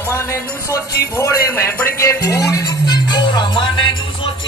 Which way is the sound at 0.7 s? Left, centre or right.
Left.